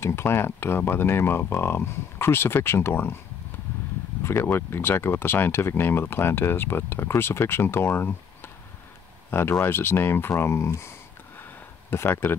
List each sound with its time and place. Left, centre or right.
0.0 s speech: left
4.2 s speech: left
9.3 s speech: left
11.9 s speech: left